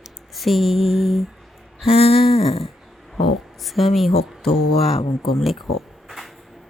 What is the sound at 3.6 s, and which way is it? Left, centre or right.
Speech, centre.